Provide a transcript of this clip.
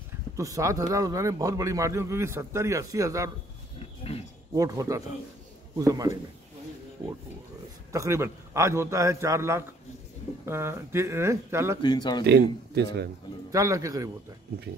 तो 7,000 उस ज़माने बहुत बड़ी मार्जिन, क्योंकि 70 या 80,000 वोट होता था उस ज़माने में वोट तकरीबन। आज होता है 4 लाख, 4 लाख, 3 4 लाख के करीब होता है।